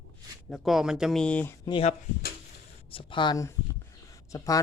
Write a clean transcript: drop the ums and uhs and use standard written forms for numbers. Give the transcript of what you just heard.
แล้วก็มันจะมีนี่ครับ สะพาน